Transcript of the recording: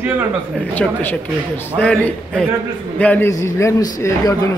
Evet, çok teşekkür ederiz. Değerli izleyicilerimiz, gördüğünüz.